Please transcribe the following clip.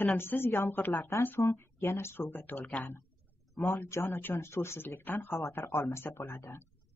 Tinimsiz yomg'irlardan so'ng yana suvga to'lgan. Mol jon uchun suvsizlikdan xavotir olmasa bo'ladi.